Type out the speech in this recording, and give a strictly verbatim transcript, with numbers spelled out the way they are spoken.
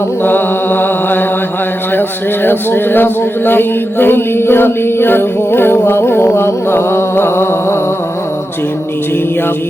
নাই। শেষে বুঝলাম এই দুনিয়া কেহ আপন নয়, যিনি।